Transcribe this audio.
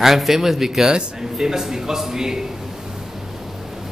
I'm famous because. I'm famous because we.